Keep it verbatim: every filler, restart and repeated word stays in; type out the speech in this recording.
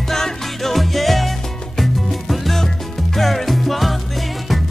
Stampede, oh yeah. Look, there is one thing.